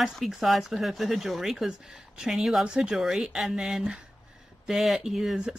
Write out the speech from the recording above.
Nice big size for her jewelry, because Treenie loves her jewelry. And then there is